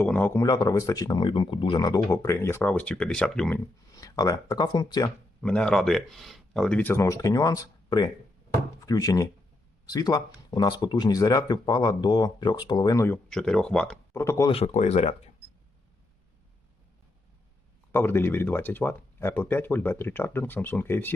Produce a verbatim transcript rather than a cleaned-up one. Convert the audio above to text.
Акумулятора вистачить, на мою думку, дуже надовго при яскравості п'ятдесят люменів. Але така функція мене радує. Але дивіться, знову ж таки, нюанс. При включенні світла у нас потужність зарядки впала до трьох з половиною-чотирьох ват. Протоколи швидкої зарядки. Power Delivery двадцять ват, Apple п'ять вольт, Battery Charging, Samsung A F C.